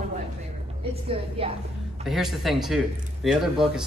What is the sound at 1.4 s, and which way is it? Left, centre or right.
Speech, centre.